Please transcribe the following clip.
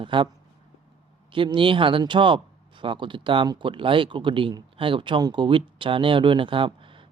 นะครับ คลิปนี้หากท่านชอบฝากกดติดตามกดไลค์กดกระดิ่งให้กับช่องโกวิท Channel ด้วยนะครับ